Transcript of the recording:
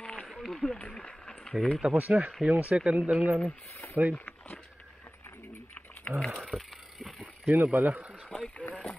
Eh, tapos na yung second ano namin trail. Ah, yun na pala.